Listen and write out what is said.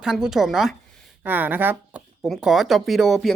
ท่านผู้ชมเนาะ นะครับ ผมขอจบวิดีโอเพียง